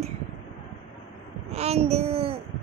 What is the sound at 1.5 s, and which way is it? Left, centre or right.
Speech, right.